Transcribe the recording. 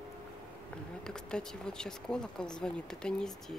Ну, это, кстати, вот сейчас колокол звонит, это не здесь.